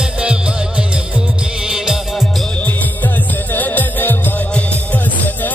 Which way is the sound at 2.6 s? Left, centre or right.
Left.